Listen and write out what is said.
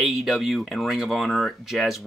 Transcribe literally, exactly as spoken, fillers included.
A E W and Ring of Honor Jazz